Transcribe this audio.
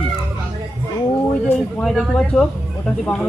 ওই যে কোনায় দেখতে পাচ্ছ, ওটা হচ্ছে।